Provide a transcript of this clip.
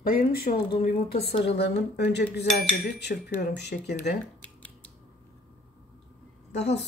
Ayırmış olduğum yumurta sarılarını önce güzelce bir çırpıyorum şu şekilde. Daha